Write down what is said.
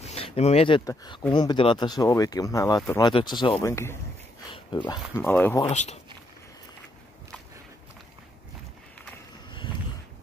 Niin mä mietin, että kun mun piti laittaa se ovikin, mutta mä en laittanut. Laitoit sä se ovenkin? Hyvä. Mä aloin huolestua.